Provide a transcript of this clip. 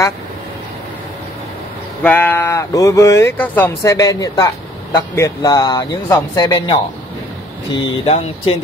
Và đối với các dòng xe ben hiện tại, đặc biệt là những dòng xe ben nhỏ thì đang trên.